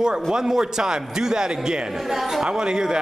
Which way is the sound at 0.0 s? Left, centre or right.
Centre.